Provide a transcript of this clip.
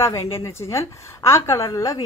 വേണ്ടതെന്ന് വെച്ച് കഴിഞ്ഞാൽ ആ കളറിലുള്ള.